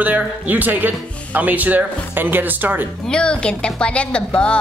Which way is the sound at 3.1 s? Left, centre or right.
Centre.